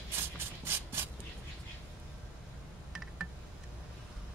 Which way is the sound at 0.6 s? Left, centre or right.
Right.